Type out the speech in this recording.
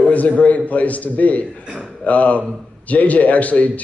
It was a great place to be. JJ actually,